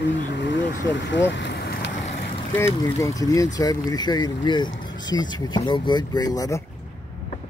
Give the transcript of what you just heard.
Real set of four. Okay, we're going to go into the inside. We're going to show you the rear seats, which are no good, gray leather.